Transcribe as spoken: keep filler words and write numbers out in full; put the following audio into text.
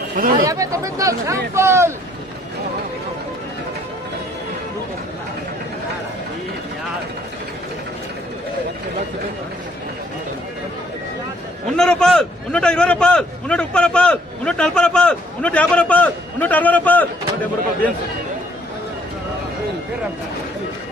యాభై తొమ్మిది శాంపుల్. మున్నూరు రూపాయలు, మున్నూట ఇరవై రూపాయలు, మున్నూట ముప్పై రూపాయలు, మున్నూట నలభై రూపాయలు, మున్నూట యాభై రూపాయలు, మున్నూట అరవై రూపాయలు, మున్నూట డెబ్బై రూపాయలు. బియ్యం.